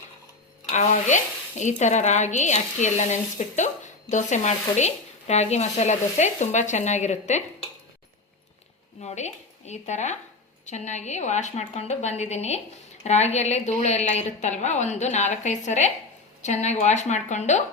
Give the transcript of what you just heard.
ಆವಾಗೆ ಈ ಥರ ರಾಗಿ ಅಕ್ಕಿ ಎಲ್ಲ ನೆನೆಸ್ಬಿಟ್ಟು ದೋಸೆ ಮಾಡಿಕೊಡಿ. ರಾಗಿ ಮಸಾಲ ದೋಸೆ ತುಂಬ ಚೆನ್ನಾಗಿರುತ್ತೆ. ನೋಡಿ, ಈ ಥರ ಚೆನ್ನಾಗಿ ವಾಶ್ ಮಾಡಿಕೊಂಡು ಬಂದಿದ್ದೀನಿ. ರಾಗಿಯಲ್ಲಿ ಧೂಳು ಎಲ್ಲ ಇರುತ್ತಲ್ವ, ಒಂದು 4-5 ಸರಿ ಚೆನ್ನಾಗಿ ವಾಶ್ ಮಾಡಿಕೊಂಡು.